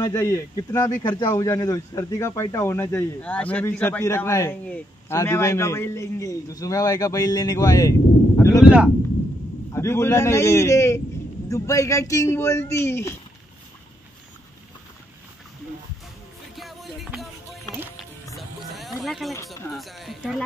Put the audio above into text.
चाहिए, कितना भी खर्चा हो जाने दो, शर्ती का पैटा होना चाहिए। हमें भी शर्ती रखना है। हाँ, दुबई में। बैल लेंगे। तो सुम्या भाई का बैल लेने को आए। अभी बोला, अभी बोला नहीं रे। दुबई का किंग बोलती। धरला का? धरला।